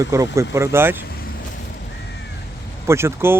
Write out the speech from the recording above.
Коробкою передач. Початково.